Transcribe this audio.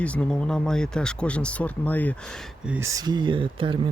Різному вона має теж, кожен сорт має свій термін.